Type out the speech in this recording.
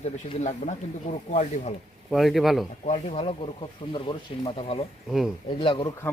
বেশি দিন লাগবে না, কিন্তু গরু কোয়ালিটি ভালো। কোয়ালিটি ভালো। কোয়ালিটি ভালো, গরু খুব সুন্দর গরু, শিং মাথা ভালো। এগুলা গরু।